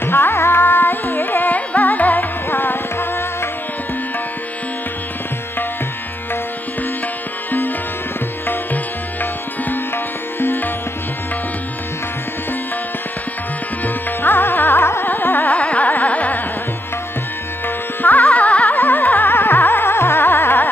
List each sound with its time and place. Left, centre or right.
0.0 s carnatic music: left
1.7 s music: left
10.4 s music: left
13.8 s carnatic music: left
15.5 s carnatic music: left
18.0 s carnatic music: left